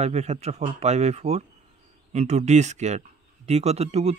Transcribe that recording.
পাইপের ক্ষেত্রফল pi by 4 into D square. D কতটুকু?